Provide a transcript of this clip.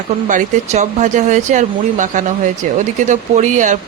এখন বাড়িতে চপ ভাজা হয়েছে আর মুড়ি মাখানো হয়েছে। ওদিকে তো পরি আর